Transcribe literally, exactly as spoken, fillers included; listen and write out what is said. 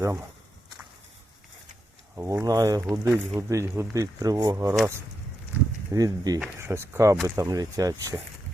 Прям лунає, гудить, гудить, гудить, тривога, раз, відбій. Щось каби там летять ще.